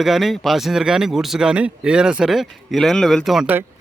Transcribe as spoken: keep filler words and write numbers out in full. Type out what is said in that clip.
కానీ, పాసింజర్ కానీ, గూడ్స్ కానీ ఏదైనా సరే ఈ లైన్లో వెళ్తూ ఉంటాయి.